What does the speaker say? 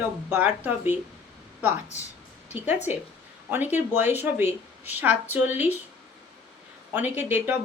Of birth হবে 5, ঠিক আছে? অনেকের বয়স হবে 47, অনেকের ডেট অফ